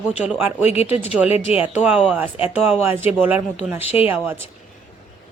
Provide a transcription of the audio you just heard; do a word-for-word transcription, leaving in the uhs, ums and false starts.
চলো। আর ওই গেটের যে জলের যে এত আওয়াজ, এত আওয়াজ যে বলার মতো না, সেই আওয়াজ।